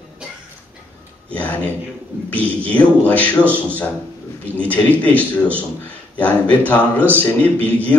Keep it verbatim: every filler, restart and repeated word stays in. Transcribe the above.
Yani bilgiye ulaşıyorsun sen. Bir nitelik değiştiriyorsun. Yani ve Tanrı seni bilgiye